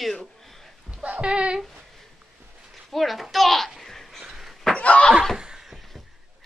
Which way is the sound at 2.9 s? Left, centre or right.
Centre.